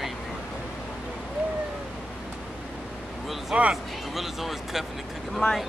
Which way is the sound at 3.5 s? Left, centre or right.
Centre.